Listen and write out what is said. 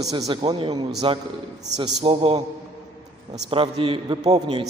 Цей закон йому, це слово насправді виповнюється.